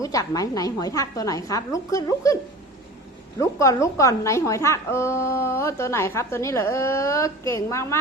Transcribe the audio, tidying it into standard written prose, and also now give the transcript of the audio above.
รู้จักไหมไหนหอยทากตัวไหนครับ ลุกขึ้นลุกขึ้น ลุกก่อนลุกก่อนไหนหอยทากเออ ตัวไหนครับ ตัวนี้เหรอเออเก่งมากๆ